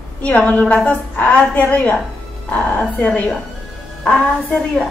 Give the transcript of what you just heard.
Y vamos los brazos hacia arriba, hacia arriba, hacia arriba.